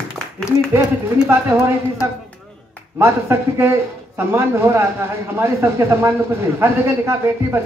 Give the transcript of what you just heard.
इतनी देर से जितनी बातें हो रही थी सब मातृशक्ति के सम्मान में हो रहा था, हमारे सबके सम्मान में कुछ नहीं। हर जगह लिखा बेटी।